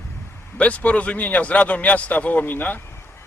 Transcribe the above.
Bez porozumienia z Radą Miasta Wołomina.